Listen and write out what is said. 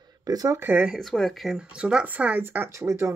But it's okay, it's working. So that side's actually done.